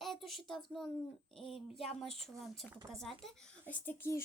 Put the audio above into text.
Дуже давно я можу вам це показати. Ось такі.